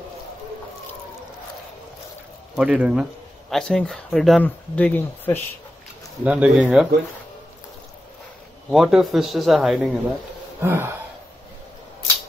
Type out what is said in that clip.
What are you doing now? I think we're done digging fish. Done digging, huh? What two fishes are hiding in that?